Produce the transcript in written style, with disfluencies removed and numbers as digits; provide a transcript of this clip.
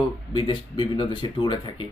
বিদেশ, বিভিন্ন দেশে ট্যুরে থাকি।